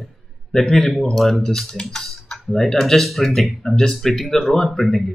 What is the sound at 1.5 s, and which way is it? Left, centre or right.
Speech, centre.